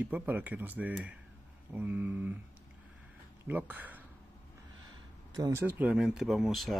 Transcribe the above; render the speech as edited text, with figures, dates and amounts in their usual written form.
Para que nos dé un lock. Entonces, brevemente vamos a